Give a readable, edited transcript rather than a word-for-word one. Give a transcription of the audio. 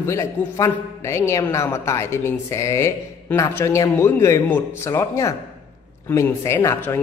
Với lại Cufun. Đấy, anh em nào mà tải thì mình sẽ nạp cho anh em mỗi người một slot nhá. Mình sẽ nạp cho anh.